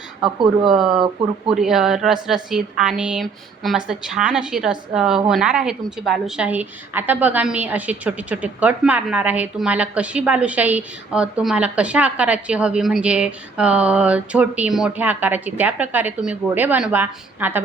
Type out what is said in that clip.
कुरकुरी, रसरशीत आणि मस्त छान अशी रस होणार आहे तुमची बालुशाही. आता बघा, मी असे छोटे छोटे कट मारणार आहे. तुम्हाला कशी बालुशाही, तुम्हाला कशा आकाराची हवी, म्हणजे छोटी मोठ्या आकाराची, त्या प्रकारे तुम्ही गोडे बनवा. आता.